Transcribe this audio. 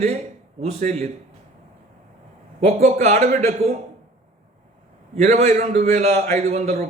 ఊసే లేదు. ఒక్కొక్క ఆడబిడ్డకు 22,500.